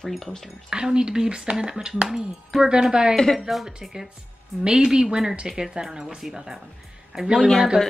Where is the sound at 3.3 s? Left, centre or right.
Centre.